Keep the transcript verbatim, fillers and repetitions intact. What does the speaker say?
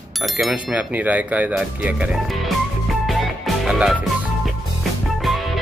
और कमेंट्स में अपनी राय का इजहार किया करें। अल्लाह हाफिज़।